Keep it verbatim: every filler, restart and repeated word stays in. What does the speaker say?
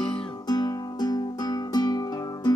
(no speech)